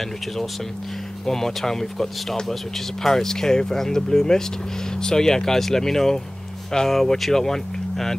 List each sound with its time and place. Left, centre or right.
1.2 s speech: centre